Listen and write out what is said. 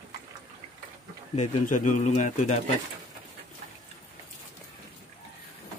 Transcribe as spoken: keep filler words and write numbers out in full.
Dito sa dulo nga ito dapat.